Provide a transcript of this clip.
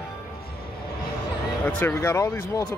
That's it. We got all these multiple.